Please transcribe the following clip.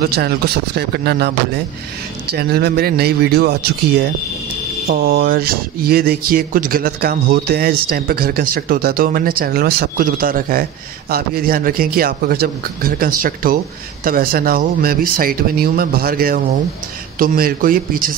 तो चैनल को सब्सक्राइब करना ना भूलें। चैनल में मेरे नई वीडियो आ चुकी है और ये देखिए कुछ गलत काम होते हैं जिस टाइम पे घर कंस्ट्रक्ट होता है, तो मैंने चैनल में सब कुछ बता रखा है। आप ये ध्यान रखें कि आपका घर जब घर कंस्ट्रक्ट हो तब ऐसा ना हो। मैं भी साइट में नहीं हूँ, मैं बाहर गया हुआ हूँ, तो मेरे को ये पीछे।